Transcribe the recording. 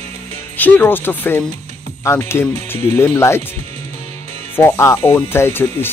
She rose to fame and came to the limelight for her own title is.